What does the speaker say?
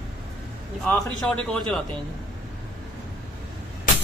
ये आखिरी शॉट एक और चलाते हैं जी।